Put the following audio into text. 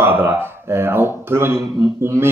Prima di un